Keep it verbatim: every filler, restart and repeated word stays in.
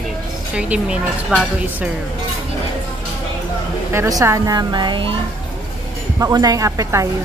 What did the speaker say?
thirty minutes bago i-serve. Pero sana may mauna yung appetizer.